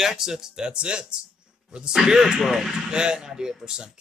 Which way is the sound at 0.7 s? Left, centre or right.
Right.